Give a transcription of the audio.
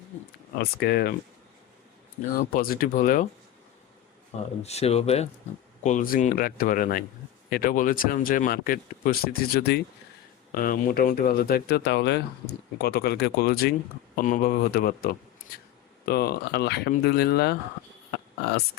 আজকে পজিটিভ হলেও সেভাবে ক্লোজিং রাখতে পারে নাই। এটা বলেছিলাম যে মার্কেট পরিস্থিতি যদি মোটামুটি ভালো থাকতো, তাহলে গতকালকে ক্লোজিং অন্যভাবে হতে পারতো। তো আলহামদুলিল্লাহ, আজকে।